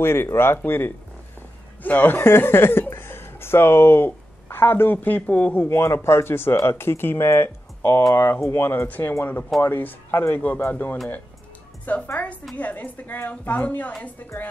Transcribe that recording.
With it, rock with it. So, so how do people who want to purchase a Kikimat or who want to attend one of the parties, how do they go about doing that? So first, if you have Instagram, follow me on Instagram.